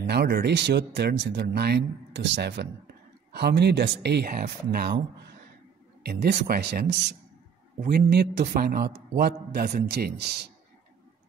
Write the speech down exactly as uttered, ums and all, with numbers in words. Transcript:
Now the ratio turns into nine to seven. How many does A have now? In these questions, we need to find out what doesn't change.